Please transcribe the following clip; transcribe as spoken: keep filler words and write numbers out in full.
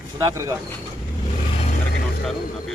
సుధాకర్ గారు. అందరికీ నమస్కారం. నా పేరు.